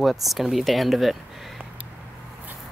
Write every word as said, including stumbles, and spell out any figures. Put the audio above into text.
What's gonna be the end of it.